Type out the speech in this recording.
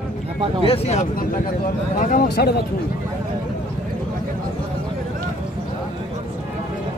বেশি হবে। পাকা মাছ 5.5।